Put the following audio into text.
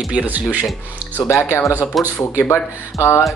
Resolution. So back camera supports 4K, but